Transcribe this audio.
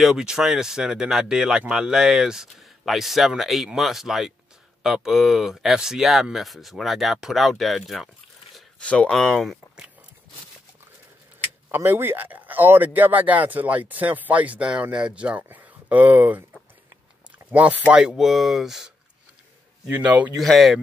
Shelby Training Center than I did like my last like 7 or 8 months like up FCI Memphis when I got put out that jump. So I mean, we all together, I got into like 10 fights down that jump. One fight was, you know, you had